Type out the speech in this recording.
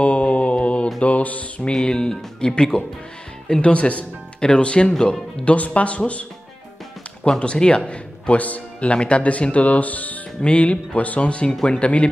102.000 y pico. Entonces, reduciendo dos pasos, ¿cuánto sería? Pues la mitad de 102.000, pues son 50.000 y